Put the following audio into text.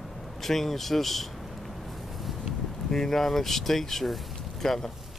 Things this United States are kind of.